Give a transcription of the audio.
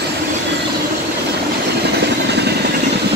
(no speech)